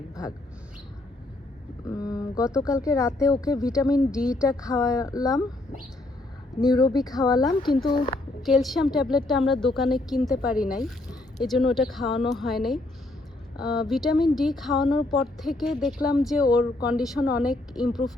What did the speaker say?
ভাগ। গতকালকে রাতে ওকে ভিটামিন ডিটা খাওয়ালাম, নিউরোবি খাওয়ালাম, কিন্তু ক্যালসিয়াম ট্যাবলেটটা আমরা দোকানে কিনতে পারি নাই, এজন্য ওটা খাওয়ানো হয় নাই। ভিটামিন ডি খাওয়ানোর পর থেকে দেখলাম যে ওর কন্ডিশন অনেক ইমপ্রুভ।